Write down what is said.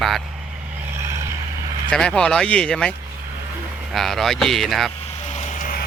บาท ใช่ไหมพ่อ120ใช่ไหม120นะครับ